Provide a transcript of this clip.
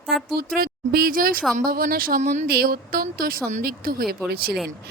তার পুত্র বিজয় সম্ভাবনা সম্বন্ধে অত্যন্ত সন্দিগ্ধ হয়ে পড়েছিলেন।